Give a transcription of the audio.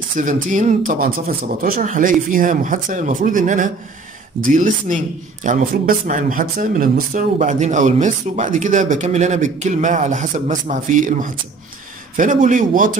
17، طبعا صفحة 17، هلاقي فيها محادثة. المفروض ان أنا دي listening، يعني المفروض بسمع المحادثة من المستر وبعدين أو المس، وبعد كده بكمل أنا بالكلمة على حسب ما اسمع في المحادثة. فأنا بقول إيه؟ What.